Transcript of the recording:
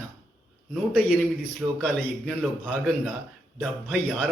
108 శ్లోకాల యజ్ఞంలో భాగంగా 76.